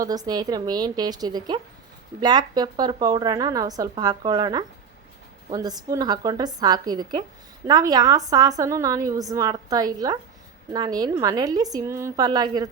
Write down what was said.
ಸ್ನೇಹಿತರೆ, main taste ಇದಕ್ಕೆ. Black pepper ಪೌಡ್ರನ್ನ ನಾವು ಸ್ವಲ್ಪ ಹಾಕ್ಕೊಳ್ಳೋಣ. ಒಂದು ಸ್ಪೂನ್ ಹಾಕ್ಕೊಂಡ್ರೆ ಸಾಕು ಇದಕ್ಕೆ. ನಾವು ಯಾವ ಸಾಸನ್ನು ನಾನು ಯೂಸ್ ಮಾಡ್ತಾ ಇಲ್ಲ. ನಾನೇನು ಮನೆಯಲ್ಲಿ ಸಿಂಪಲ್ಲಾಗಿರುತ್ತೆ.